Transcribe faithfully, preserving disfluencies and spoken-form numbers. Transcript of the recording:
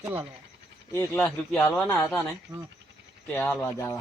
કેટલા લો? એક લાખ રૂપિયા હાલવાના હતા ને, હા. તે હાલવા જવા.